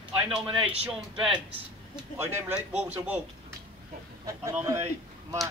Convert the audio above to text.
I nominate Sean Bent. I nominate Walter Walt. I nominate Matt.